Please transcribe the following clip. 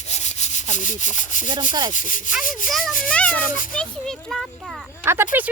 थांब, देते. गरम करायचं. गरम नाही, पिशवीतला आता. आता पिशवी.